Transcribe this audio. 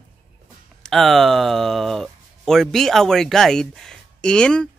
or be our guide in